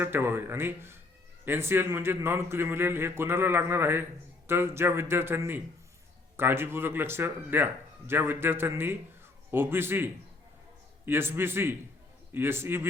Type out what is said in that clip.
ठेवावे. आणि NCL म्हणजे नॉन क्रिमिनल हे कोणाला लागणार आहे? तर ज्या विद्यार्थ्यांनी, काळजीपूर्वक लक्ष द्या, ज्या विद्यार्थ्यांनी OBC, SBC, SEB.